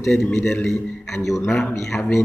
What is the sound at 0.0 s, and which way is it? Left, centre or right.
A man's voice, centre.